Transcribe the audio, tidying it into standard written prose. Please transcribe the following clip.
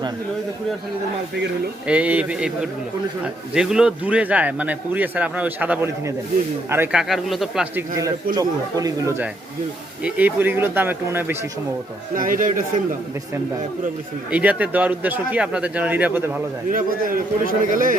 ওই যে কুরিয়ার সার্ভিসের মাল প্যাকেট হলো। এই এই প্যাকেটগুলো যেগুলো দূরে যায়, মানে কুরিয়ার স্যার আপনার ওই সাদা পলিথিনে দেন, আর ওই কাকারগুলো তো প্লাস্টিক যেগুলো চক পলিগুলো যায়। এই পলিগুলোর দাম একটু মনে হয় বেশি সম্ভবত। না, এটা সেম দাম। সেম দাম। হ্যাঁ, পুরোপুরি সেম। এইটাতে দেওয়ার উদ্দেশ্য কি আপনাদের যেন নিরাপদে ভালো যায়? নিরাপদে কন্ডিশনে গেলে।